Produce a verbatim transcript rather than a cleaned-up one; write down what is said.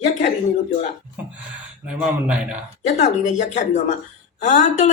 ရက်ခတ်ပြီးနေလို့ပြောတာ နိုင်မမနိုင်တာ ရက်တောက်လေးနဲ့ရက်ခတ်ပြီးတော့မှအာတော်။